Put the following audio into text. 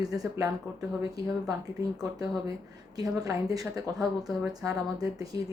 বিজনেসে প্ল্যান করতে হবে, কীভাবে মার্কেটিং করতে হবে, কীভাবে ক্লায়েন্টদের সাথে কথা বলতে হবে, স্যার আমাদের দেখিয়ে।